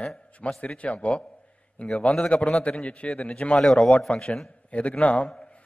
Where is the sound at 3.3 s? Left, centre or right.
Centre.